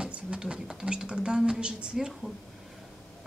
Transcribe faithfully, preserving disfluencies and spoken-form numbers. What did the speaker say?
В итоге, потому что когда оно лежит сверху,